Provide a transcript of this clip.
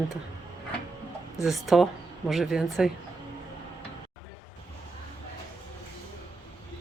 Ze 100, może więcej.